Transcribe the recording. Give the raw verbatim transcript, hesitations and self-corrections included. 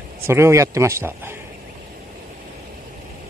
それをやってました。